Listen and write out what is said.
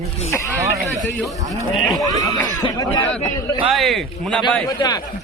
ભાઈ મુનાભાઈ.